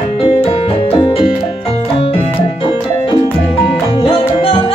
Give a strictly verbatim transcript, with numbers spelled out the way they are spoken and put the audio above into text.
(no speech)